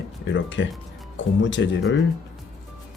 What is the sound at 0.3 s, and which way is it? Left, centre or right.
Speech, left.